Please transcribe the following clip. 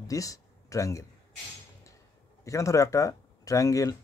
This triangle. এখানে ধরো একটা ট্রায়াঙ্গেল।